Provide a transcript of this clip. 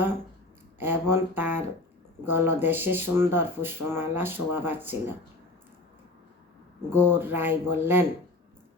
এবং তার গলদেশে সুন্দর পুষ্পমালা শোভা পাচ্ছিল। গৌর রায় বললেন।